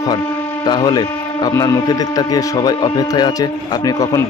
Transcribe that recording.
হন, তাহলে আপনার মুখের দিক তাকিয়ে সবাই অপেক্ষায় আছে আপনি কখন।